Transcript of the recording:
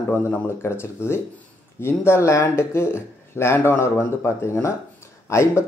வந்து நம்மளுக்கு கிடச்சிருக்குது. இந்த லேண்டுக்கு லேண்ட் ஓனர் வந்து பார்த்திங்கன்னா 50.